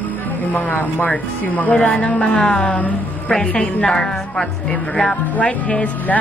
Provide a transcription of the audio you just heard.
Yung mga marks, yung mga Wala nang mga present na dark spots and red. Black, whiteheads, black.